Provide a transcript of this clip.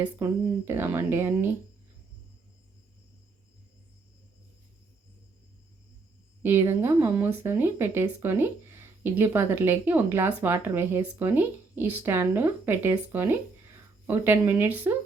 చేసుకుంటున్నామండి అన్నీ. ఈ విధంగా మమూస్ని పెట్టేసుకొని ఇడ్లీ పాత్రలోకి ఒక గ్లాస్ వాటర్ వేసేసుకొని ఈ స్టాండ్ పెట్టేసుకొని ఒక 10 మినిట్స్.